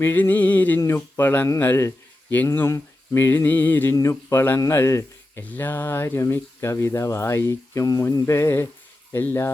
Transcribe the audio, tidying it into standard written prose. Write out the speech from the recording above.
മിഴിനീരിനുപ്പളങ്ങൾ, എങ്ങും മിഴിനീരിനുപ്പളങ്ങൾ. എല്ലാവരും ഇക്കവിത വായിക്കും മുൻപേ.